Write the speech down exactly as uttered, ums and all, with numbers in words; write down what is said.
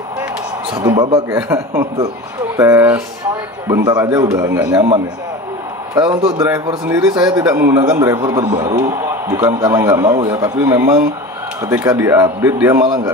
Satu babak ya, untuk tes bentar aja udah nggak nyaman ya. Nah, untuk driver sendiri saya tidak menggunakan driver terbaru, bukan karena nggak mau ya, tapi memang ketika diupdate dia malah nggak.